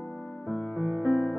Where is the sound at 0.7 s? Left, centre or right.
Right.